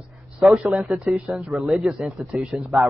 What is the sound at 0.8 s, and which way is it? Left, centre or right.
A man's voice, centre.